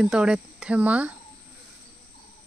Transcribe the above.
ତଳେ ଥେମା।